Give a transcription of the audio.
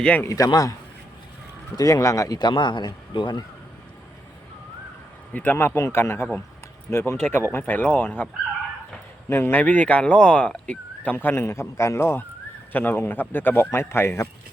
แย่งอิตามา มันจะแย่งรังกับอิตามาครับเนี่ยดูครับนี่ อิตามาป้องกันนะครับผมโดยผมใช้กระบอกไม้ไผ่ล่อนะครับ หนึ่งในวิธีการล่ออีกสำคัญหนึ่งนะครับ การล่อชนรงค์นะครับ ด้วยกระบอกไม้ไผ่นะครับ